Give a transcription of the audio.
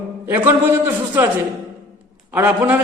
এখন পর্যন্ত সুস্থ আছে। আর আপনাদের।